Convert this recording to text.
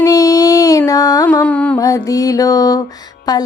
నీ నామం మదిలో.